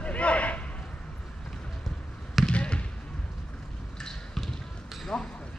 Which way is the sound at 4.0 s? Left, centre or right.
Centre.